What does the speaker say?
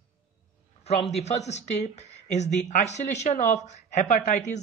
From the first step is the isolation of hepatitis.